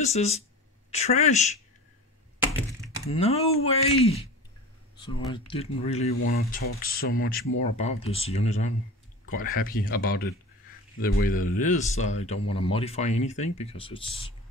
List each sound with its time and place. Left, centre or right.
0.0 s speech: centre
3.1 s speech: centre
5.3 s speech: centre
6.1 s speech: left